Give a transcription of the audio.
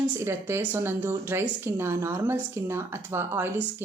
ಇರುತ್ತೆ. ಸೊ ನಂದು dry ಸ್ಕಿನ್ನ, normal ಸ್ಕಿನ್ನ ಅಥವಾ ಆಯಿಲಿ ಸ್ಕಿನ್.